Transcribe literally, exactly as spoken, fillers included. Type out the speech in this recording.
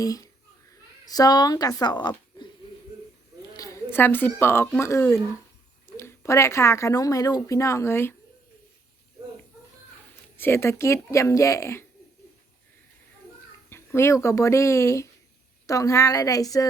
สองกระสอบ สามสิบปอกมื้ออื่น พอได้ค่าขนมให้ลูกพี่น้องเอ้ย เศรษฐกิจย่ำแย่ วิวก็บ่ดี ต้องหารายได้เสริม